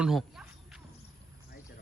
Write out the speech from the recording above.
6